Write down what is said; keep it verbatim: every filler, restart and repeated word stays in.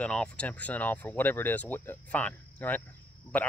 off or ten percent off or whatever it is, fine, all right? But